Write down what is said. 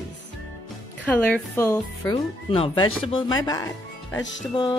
Colorful fruit, no, vegetables, my bad. Vegetables.